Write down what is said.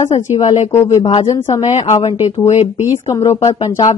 सचिवालय को विभाजन समय आवंटित हुए 20 कमरों पर पंजाब।